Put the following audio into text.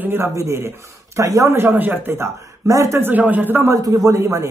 Bisognerà vedere. Callejon c'ha una certa età, Mertens c'ha una certa età, ma ha detto che vuole rimanere.